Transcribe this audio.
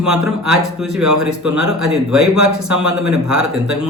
మాత్రం ఆచితూచి వ్యవహరిస్తున్నారు. అది ద్వైపాక్షిక సంబంధమైన భారత్ ఇంతకు